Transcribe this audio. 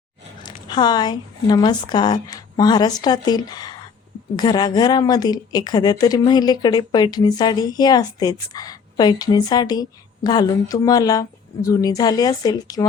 हाय, नमस्कार. महाराष्ट्रातील घराघरामधील एखाद्या तरी महिलेकडे पैठणी साडी ही असतेच. पैठणी साडी घालून तुम्हाला जुनी झाली असेल किंवा.